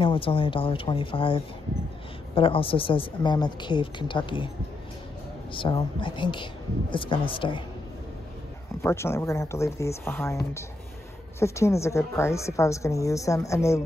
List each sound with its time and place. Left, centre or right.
0.0 s speech: centre
5.5 s speech: centre
8.8 s a woman's voice: centre